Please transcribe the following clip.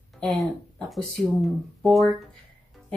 And tapos yung pork.